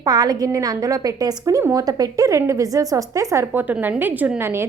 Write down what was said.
పాల గిన్నెని అందులో పెట్టేసుకుని మూత పెట్టి 2 విజిల్స్ వస్తే సరిపోతుందండి జున్ను అనేది.